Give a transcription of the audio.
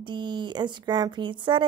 The Instagram feed settings.